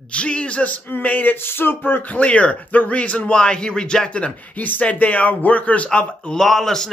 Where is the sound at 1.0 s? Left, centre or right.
Left.